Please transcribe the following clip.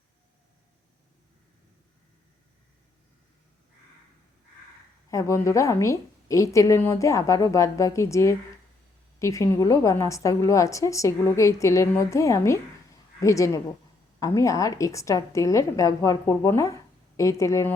হ্যাঁ বন্ধুরা, আমি এই তেলের মধ্যে আবারও বাদবাকি যে টিফিনগুলো বা নাস্তাগুলো আছে সেগুলোকে এই তেলের মধ্যেই আমি ভেজে নেব। আমি আর এক্সট্রা তেলের ব্যবহার করব না। এই তেলের।